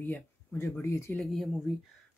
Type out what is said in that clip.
है, मुझे बड़ी अच्छी लगी है मूवी।